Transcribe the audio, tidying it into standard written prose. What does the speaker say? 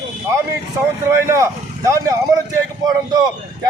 హామీ సంవత్సరమైనా దాన్ని అమలు చేయకపోవడంతో.